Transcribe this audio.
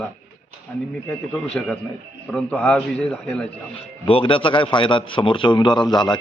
आणि मी काय ते करू शकत नाही, परंतु हा विजय झालेलाच आहे आमचा. बोगद्याचा काय फायदा समोरच्या उमेदवाराला झाला?